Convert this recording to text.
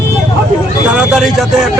তাড়াতাড়ি যাতে একটা।